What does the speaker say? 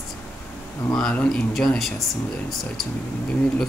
ما الان اینجا نشستیم و داریم سایت رو می‌بینیم. ببینید.